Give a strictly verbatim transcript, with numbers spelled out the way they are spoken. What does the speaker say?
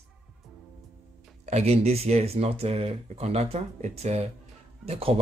Again, this here is not a, a conductor, it's uh, the cover.